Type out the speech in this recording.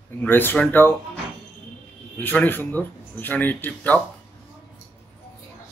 রেস্টুরেন্টটাও ভীষণই সুন্দর, ভীষণই টিপটপ।